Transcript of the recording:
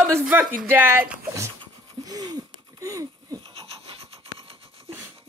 Almost fucking died.